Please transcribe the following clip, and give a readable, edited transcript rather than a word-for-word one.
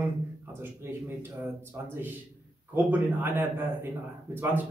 Also sprich mit 20 Gruppen mit 20